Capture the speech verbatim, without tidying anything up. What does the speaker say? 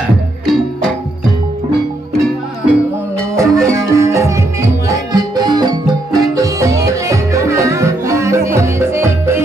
(no speech)